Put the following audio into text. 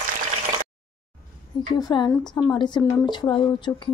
देखिए फ्रेंड्स, हमारी शिमला मिर्च फ्राई हो चुकी।